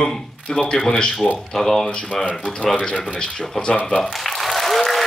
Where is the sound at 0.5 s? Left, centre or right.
Left.